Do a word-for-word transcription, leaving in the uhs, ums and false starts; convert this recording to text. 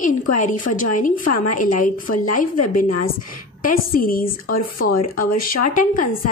Inquiry for joining Pharma Elite for live webinars, test series or for our short and concise.